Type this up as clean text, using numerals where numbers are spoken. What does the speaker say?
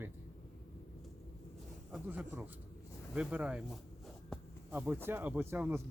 А дуже просто. Вибираємо або ця, або ця у нас.